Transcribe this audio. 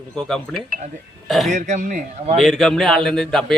ఇంకో కంపెనీ. అదే beer company. Beer company వాళ్ళ 70.